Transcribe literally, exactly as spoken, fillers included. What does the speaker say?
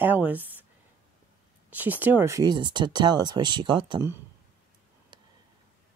Hours. She still refuses to tell us where she got them.